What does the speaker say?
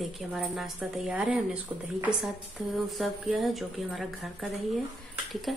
देखिए हमारा नाश्ता तैयार है। हमने इसको दही के साथ सर्व किया है, जो कि हमारा घर का दही है, ठीक है।